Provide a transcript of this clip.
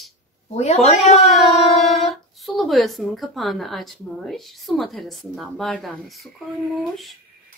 Boyamaya. Sulu boyasının kapağını açmış, su matarasından bardağına su koymuş.